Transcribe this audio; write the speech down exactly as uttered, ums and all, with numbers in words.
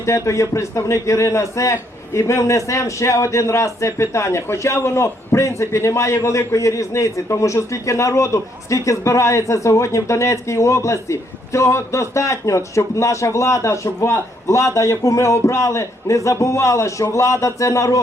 Комітету є представник Ірина Сех, і ми внесемо ще один раз це питання. Хоча воно, в принципі, не має великої різниці, тому що скільки народу, скільки збирається сьогодні в Донецькій області, цього достатньо, щоб наша влада, щоб влада, яку ми обрали, не забувала, що влада – це народ.